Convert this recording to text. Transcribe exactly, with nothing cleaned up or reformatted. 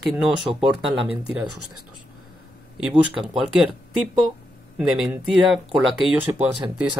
Que no soportan la mentira de sus textos y buscan cualquier tipo de mentira con la que ellos se puedan sentir.